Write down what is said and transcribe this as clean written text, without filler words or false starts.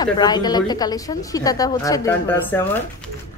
Bridal একটা collection, সীতাটা হচ্ছে আর কানটা আছে আমার।